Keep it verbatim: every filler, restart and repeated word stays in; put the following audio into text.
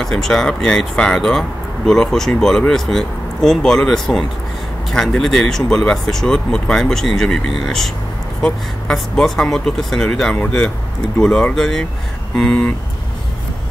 امشب، یعنی فردا، دلار خودش این بالا برسونه. اون بالا رسوند، candle daily شون بالا بسته شد، مطمئن باشین اینجا میبینینش. خب، پس باز هم ما دو تا سناریو در مورد دلار داریم.